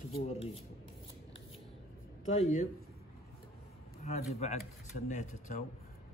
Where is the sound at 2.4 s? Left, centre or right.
Left.